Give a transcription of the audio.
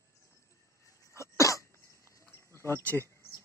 Ranchi.